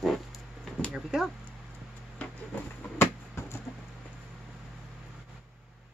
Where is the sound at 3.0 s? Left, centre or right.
Left.